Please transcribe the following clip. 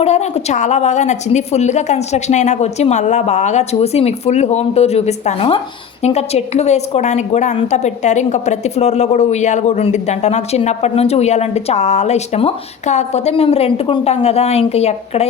కూడా నాకు చాలా బాగా నచ్చింది. ఫుల్గా కన్స్ట్రక్షన్ అయినాక వచ్చి మళ్ళీ బాగా చూసి మీకు full home tour చూపిస్తాను. ఇంకా చెట్లు వేసుకోవడానికి కూడా అంతా పెట్టారు. ఇంకా ప్రతి ఫ్లోర్లో కూడా ఉయ్యాల కూడా ఉండిద్దంట. నాకు చిన్నప్పటి నుంచి ఉయ్యాలంటే చాలా ఇష్టము. కాకపోతే మేము రెంట్కుంటాం కదా, ఇంకా ఎక్కడ.